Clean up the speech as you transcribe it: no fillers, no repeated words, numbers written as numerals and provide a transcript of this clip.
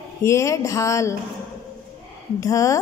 ये है ढाल, ढ।